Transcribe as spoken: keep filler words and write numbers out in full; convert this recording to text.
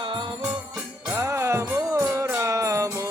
Ram Ram.